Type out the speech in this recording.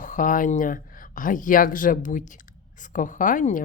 Кохання. А як же будь з коханням?